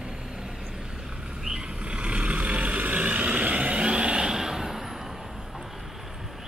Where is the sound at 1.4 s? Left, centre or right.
Centre.